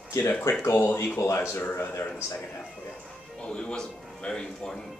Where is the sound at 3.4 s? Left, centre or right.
Centre.